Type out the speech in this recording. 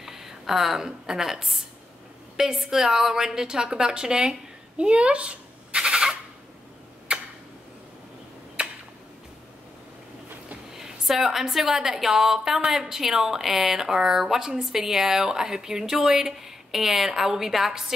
And that's basically all I wanted to talk about today. Yes. So I'm so glad that y'all found my channel and are watching this video. I hope you enjoyed, and I will be back soon.